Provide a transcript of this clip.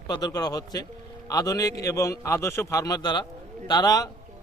উৎপাদন করা হচ্ছে আধুনিক এবং আদর্শ ফার্মার দ্বারা। তারা।